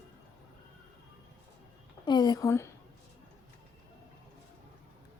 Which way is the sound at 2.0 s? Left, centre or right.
Centre.